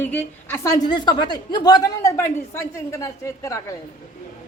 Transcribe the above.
ఆ సంచి తీసుకోపోతే ఇంక పోతానే ఉన్నది బండి. సంచి ఇంకా నా చేతికి రాకలేదు.